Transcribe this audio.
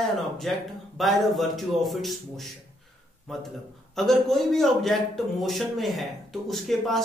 An object by the virtue of its motion. मतलब अगर कोई भी ऑब्जेक्ट मोशन में है तो उसके पास